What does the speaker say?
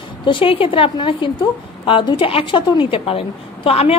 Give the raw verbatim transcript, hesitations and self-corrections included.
তো সেই ক্ষেত্রে আপনারা কিন্তু দুইটা একসাথেও নিতে পারেন। তো আমি।